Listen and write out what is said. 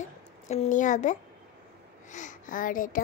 এমনি হবে। আর এটা।